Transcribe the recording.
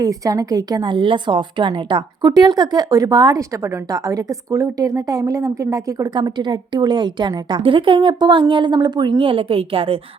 ടേസ്റ്റാണ്, കഴിക്കാൻ നല്ല സോഫ്റ്റുമാണ് കേട്ടോ. കുട്ടികൾക്കൊക്കെ ഒരുപാട് ഇഷ്ടപ്പെടും കേട്ടോ. അവരൊക്കെ സ്കൂൾ വിട്ട് വരുന്ന ടൈമിൽ നമുക്ക് ഉണ്ടാക്കി കൊടുക്കാൻ പറ്റിയൊരു അടിപൊളി ഐറ്റമാണ് കേട്ടോ. ഇതിൽ കഴിഞ്ഞ് എപ്പോൾ വാങ്ങിയാലും നമ്മൾ പുഴുങ്ങിയല്ലേ കഴിക്കാറ്.